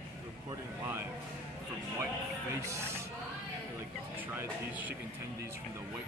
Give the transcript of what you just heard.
Reporting live from White Face. I like to try these chicken tendies from the White